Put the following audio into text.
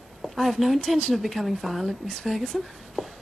I have no intention of becoming violent, Miss Ferguson.